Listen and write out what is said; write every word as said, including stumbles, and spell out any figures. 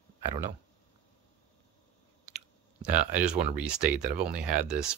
I don't know. Now, I just want to restate that I've only had this